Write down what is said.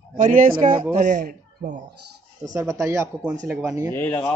और ये इसका रेड बॉस। तो सर बताइए आपको कौन सी लगवानी है? यही लगाओ।